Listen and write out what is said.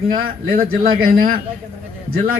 లేదా జిల్లాకైనా జిల్లా.